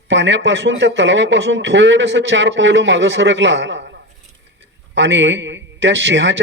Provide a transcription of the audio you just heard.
पाण्यापासून, त्या तलावापासून थोडस चार पावलं मागं सरकला आणि त्या सिंहाच्या.